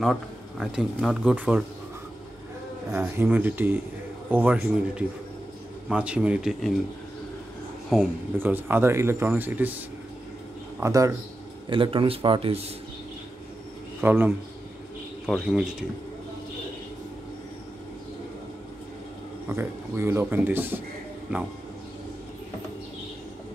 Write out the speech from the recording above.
Not, I think, not good for humidity, over humidity, much humidity in home, because other electronics, it is other electronics part is problem for humidity. Okay, we will open this now.